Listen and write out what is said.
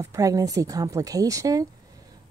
Pregnancy complication.